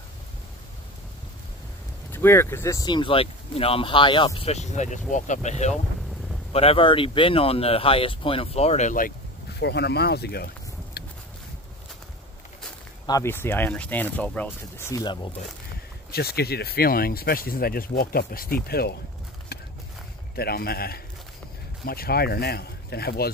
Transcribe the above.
It's weird because this seems like, you know, I'm high up, especially since I just walked up a hill. But I've already been on the highest point in Florida like 400 miles ago. Obviously, I understand it's all relative to sea level, but it just gives you the feeling, especially since I just walked up a steep hill, that I'm much higher now than I was.